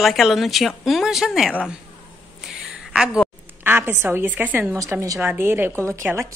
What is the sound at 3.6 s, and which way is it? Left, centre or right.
A woman's voice, right.